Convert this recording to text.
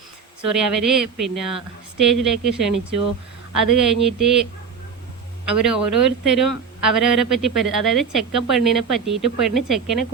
Sorry, അവർ പിന്നെ സ്റ്റേജിലേക്ക് ക്ഷണിച്ചു. അത് കഴിഞ്ഞിട്ട് അവർ ഓരോരുത്തരും അവരവരെ പറ്റി അതായത് ചെക്കൻ പെണ്ണിനെ പറ്റിയിട്ട് പെണ്ണ് ചെക്കനെ.